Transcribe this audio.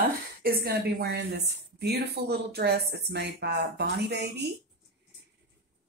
Is going to be wearing this beautiful little dress. It's made by Bonnie Baby.